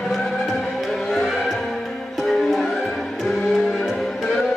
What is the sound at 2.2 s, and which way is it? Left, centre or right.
Music, centre.